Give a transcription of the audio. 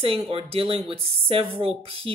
Or dealing with several people.